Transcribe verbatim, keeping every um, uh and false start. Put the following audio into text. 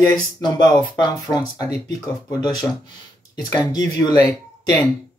Highest number of palm fronds at the peak of production. It can give you like ten.